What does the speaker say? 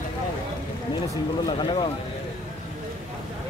Nini single la kale ko.